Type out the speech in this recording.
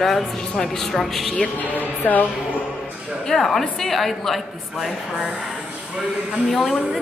I just want to be strong shit. So yeah, honestly, I like this life where I'm the only one in the